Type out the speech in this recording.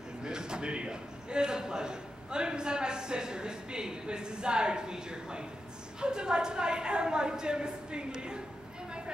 And Miss Lydia. It is a pleasure. Let me present my sister, Miss Bingley, who has desired to meet your acquaintance. How delighted I am, my dear Miss Bingley. And my friend.